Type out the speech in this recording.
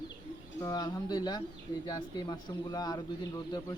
তো আলহামদুলিল্লাহ, এই যে আজকে এই মাশরুমগুলো আরও 2 দিন রোদ দেওয়ার পর।